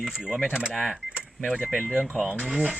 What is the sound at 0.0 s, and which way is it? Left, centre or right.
Speech, centre.